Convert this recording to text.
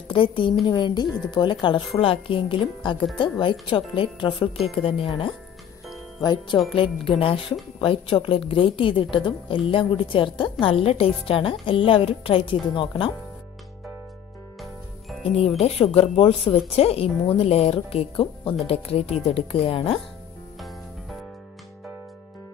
Birthday തീമിന് വേണ്ടി ഇതുപോലെ colourful ആക്കിയെങ്കിലും അകത്ത് white chocolate truffle cake തന്നെയാണ്. White chocolate ഗണാഷും white chocolate great ചെയ്തിട്ടതും എല്ലാം കൂടി ചേർത്ത് നല്ല ടേസ്റ്റാണ്. എല്ലാവരും ട്രൈ ചെയ്ത് നോക്കണം. ഇനി ഇവിടെ ഷുഗർ ബോൾസ് വെച്ച് ഈ 3 ലെയർ കേക്കും ഒന്ന് ഡെക്കറേറ്റ് ചെയ്തെടുക്കുകയാണ്.